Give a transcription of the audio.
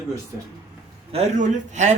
Göster. Ferroli. Her.